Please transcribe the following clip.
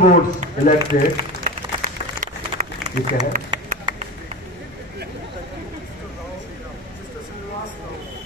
Votes elected. ये क्या है?